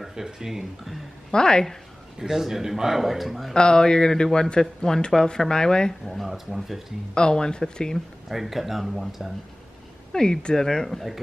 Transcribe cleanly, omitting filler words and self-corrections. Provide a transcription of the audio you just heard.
15. Why? Because he's gonna do my way. Oh, you're gonna do 112 for my way? Well, no, it's 115. Oh, 115. I already cut down to 110. No, you didn't.